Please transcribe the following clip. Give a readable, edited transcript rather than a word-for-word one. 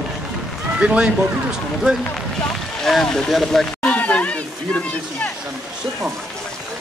Willemijn Bovitus, nummer 2. En de derde plek, de vierde positie, Sam Sutman.